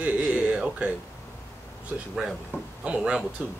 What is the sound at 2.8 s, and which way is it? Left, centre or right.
Speech, centre.